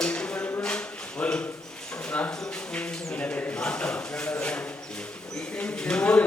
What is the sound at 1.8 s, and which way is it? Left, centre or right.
Speech, centre.